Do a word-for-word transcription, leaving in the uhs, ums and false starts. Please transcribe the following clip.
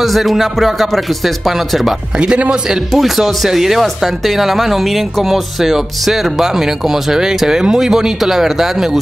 A hacer una prueba acá para que ustedes puedan observar. Aquí tenemos el pulso, se adhiere bastante bien a la mano. Miren cómo se observa, miren cómo se ve. Se ve muy bonito, la verdad, me gusta.